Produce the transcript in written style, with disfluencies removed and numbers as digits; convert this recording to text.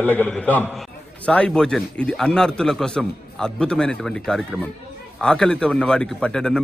వెళ్ళగలుగుతాం. సాయి భోజన్ ఇది అన్నార్తుల కోసం అద్భుతమైనటువంటి కార్యక్రమం. ఆకలితో ఉన్నవాడికి పట్టడన్నం.